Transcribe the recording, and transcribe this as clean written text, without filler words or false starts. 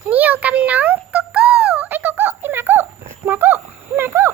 นี่อยู่กับน้องโกโก้ไอ้โกโก้ไอ้หมาโก้หมาโก้หมาโก้